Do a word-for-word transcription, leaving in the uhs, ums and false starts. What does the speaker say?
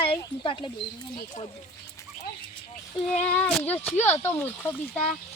હું તો આટલે બેહીને દેખો જ. લે, ઈજો ચિયો હતો મૂર્ખો બીતા.